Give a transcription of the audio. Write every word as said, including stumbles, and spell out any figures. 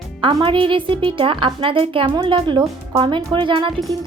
আমার এই রেসিপিটা আপনাদের কেমন লাগলো কমেন্ট করে জানাতে কিন্তু।